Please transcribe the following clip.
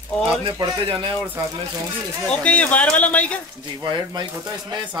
और आपने पढ़ते जाना है और साथ में सॉन्ग्स इसमें। ओके, ये वायर वाला माइक है जी, वायर्ड माइक होता है। इसमें।